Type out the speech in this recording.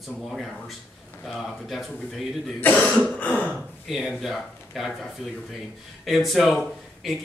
Some long hours, but that's what we pay you to do. And I feel your pain. And so it